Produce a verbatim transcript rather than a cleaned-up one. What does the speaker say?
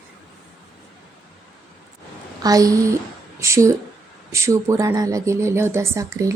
आई शिव शिवपुराणाला गेलेल्या होत्या साक्रीला.